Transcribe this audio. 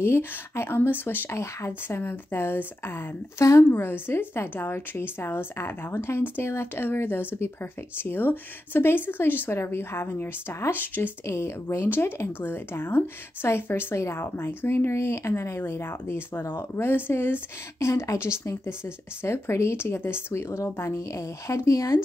I almost wish I had some of those foam roses that Dollar Tree sells at Valentine's Day left over. Those would be perfect too. So basically just whatever you have in your stash, just arrange it and glue it down. So I first laid out my greenery and then I laid out these little roses, and I just think this is so pretty to give this sweet little bunny a headband.